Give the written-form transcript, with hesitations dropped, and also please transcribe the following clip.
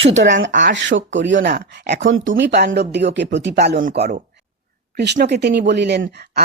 সুতরাং আর শোক করিও না, এখন তুমি পাণ্ডবদিগকে প্রতিপালন করো। কৃষ্ণকে তিনি বলিলেন,